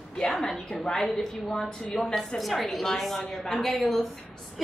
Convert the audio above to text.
Yeah, man, you can ride it if you want to. You don't necessarily have to be lying on your back. I'm getting a little thirsty.